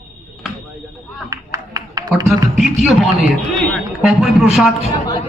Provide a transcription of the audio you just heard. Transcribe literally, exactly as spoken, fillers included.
অর্থাৎ দ্বিতীয় বলে অভয় প্রসাদ।